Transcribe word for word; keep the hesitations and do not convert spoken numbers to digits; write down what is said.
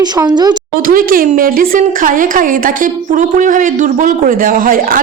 সঞ্জয় চৌধুরীকে মেডিসিন খাইয়ে খাইয়ে তাকে পুরোপুরিভাবে দুর্বল করে দেওয়া হয়। আর।